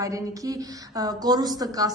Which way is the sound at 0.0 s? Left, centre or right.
Centre.